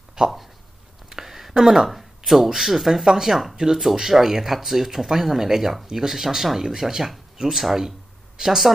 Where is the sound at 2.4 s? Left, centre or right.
Centre.